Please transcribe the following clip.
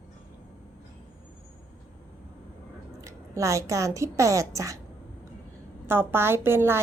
รายการที่ 8จ้ะ ต่อไปเป็นราย